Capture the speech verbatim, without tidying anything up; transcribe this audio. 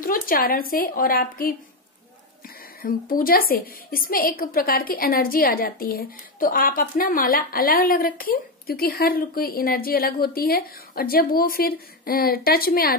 मंत्रोच्चारण से और आपकी पूजा से इसमें एक प्रकार की एनर्जी आ जाती है। तो आप अपना माला अलग अलग रखें, क्योंकि हर कोई एनर्जी अलग होती है और जब वो फिर टच में।